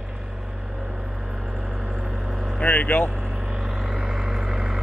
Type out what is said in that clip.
There you go.